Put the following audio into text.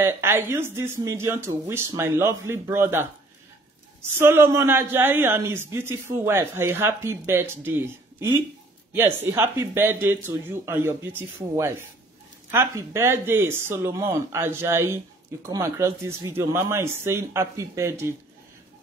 I use this medium to wish my lovely brother Solomon Ajayi and his beautiful wife a happy birthday. Yes, a happy birthday to you and your beautiful wife. Happy birthday, Solomon Ajayi. You come across this video, Mama is saying happy birthday.